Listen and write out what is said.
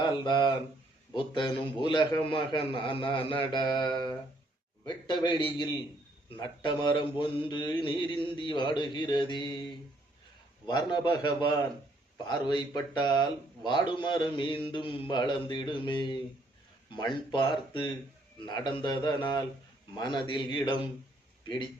தான் புத்தனும் உலக மகன் ஆனானடா. வெட்ட வெளியில் நட்ட மரம் ஒன்று நீரின்றி வாடுகிறதே. வர்ண பகவான் பார்வைப்பட்டால் வாடுமரம் மீண்டும் வளர்ந்திடுமே. மண் பார்த்து நடந்ததனால் மனதில் இடம் பிடி.